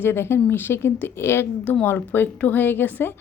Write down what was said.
যে দেখেন মিশে কিন্তু একদম অল্প একটু হয়ে গেছে।